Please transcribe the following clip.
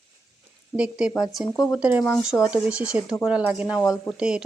দেখতেই পাচ্ছেন কবুতরের মাংস অত বেশি সেদ্ধ করা লাগে না, অল্পতে। এটা।